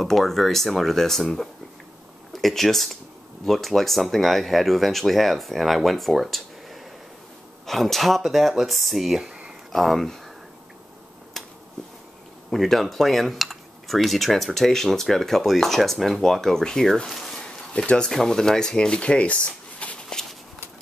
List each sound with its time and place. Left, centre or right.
0.0 s cutlery: centre
9.7 s speech: centre
11.4 s a sound: centre
12.4 s cutlery: centre
17.4 s speech: centre
20.1 s walk: centre